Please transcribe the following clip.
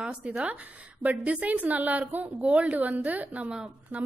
ஜாஸ்தி தான். But designs நல்லாயிருக்கும். கோல்டு வந்து நம்ம.